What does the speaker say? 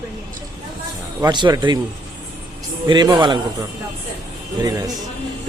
What's your dream? మీరు ఏమవ్వాలనుకుంటున్నారు? Very nice.